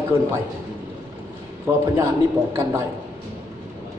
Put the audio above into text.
ເກີນໄປ ເພາະພະຍາດນີ້ປ້ອງກັນໄດ້.